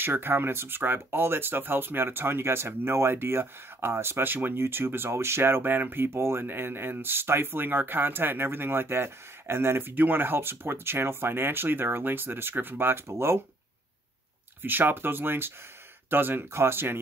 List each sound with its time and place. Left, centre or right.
0.0 s speech: right
14.6 s speech: right